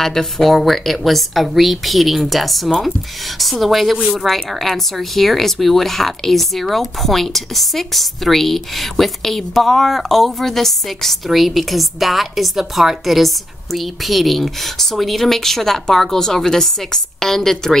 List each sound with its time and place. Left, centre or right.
0.0 s speech: centre
11.2 s speech: centre